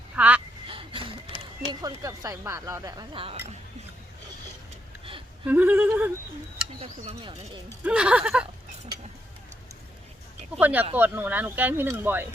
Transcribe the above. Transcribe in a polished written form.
พระ มีคนเกือบใส่บาตรเราด้วยเมื่อเช้า นั่นก็คือมะเหมี่ยวนั่นเอง ทุกคนอย่าโกรธหนูนะ หนูแกล้งพี่หนึ่งบ่อย